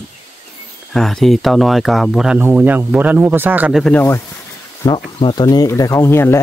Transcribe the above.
ທີ່ເຕົ້ານ້ອຍກໍບໍ່ທັນຮູ້ຫຍັງ ບໍ່ທັນຮູ້ພາສາກັນເດ້ພີ່ນ້ອງເອີຍເນາະ. ມາຕອນນີ້ໄດ້ເຂົ້າໂຮງຮຽນແລ້